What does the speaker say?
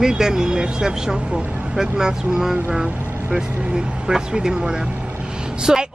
Made them an exception for pregnant women and breastfeeding mother. So I